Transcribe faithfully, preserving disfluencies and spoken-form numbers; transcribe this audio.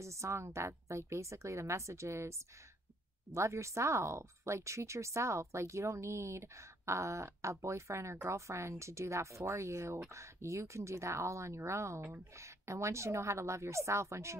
A song that, like, basically the message is love yourself, like treat yourself. Like you don't need a, a boyfriend or girlfriend to do that for you. You can do that all on your own. And once you know how to love yourself, once you